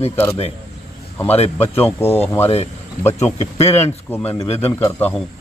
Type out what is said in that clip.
कर दें। हमारे बच्चों को, हमारे बच्चों के पेरेंट्स को मैं निवेदन करता हूं।